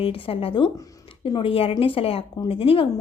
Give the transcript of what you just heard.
ಹಿಡಿಸಲ್ಲ ಅದು. ಇದು ನೋಡಿ, ಎರಡನೇ ಸಲ ಹಾಕ್ಕೊಂಡಿದ್ದೀನಿ. ಇವಾಗ.